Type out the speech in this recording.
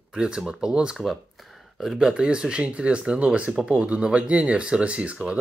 Привет всем от Полонского. Ребята, есть очень интересные новости по поводу наводнения всероссийского. Да?